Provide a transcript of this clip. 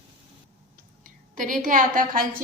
तर इथे आता खालची.